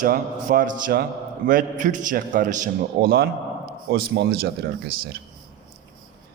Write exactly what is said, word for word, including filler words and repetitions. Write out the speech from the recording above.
Farsça ve Türkçe karışımı olan Osmanlıcadır arkadaşlar.